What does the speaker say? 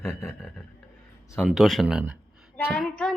సంతోషం నాన్న. దానితో.